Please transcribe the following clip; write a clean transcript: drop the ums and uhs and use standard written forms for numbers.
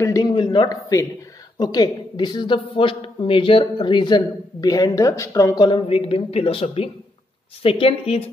Building will not fail. Okay, this is the first major reason behind the strong column weak beam philosophy. Second is